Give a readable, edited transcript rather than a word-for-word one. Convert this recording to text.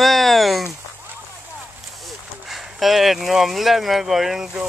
Nuam le mai bawi in tu.